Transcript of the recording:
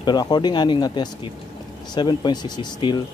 Pero according ani nga test kit, 7.6 is still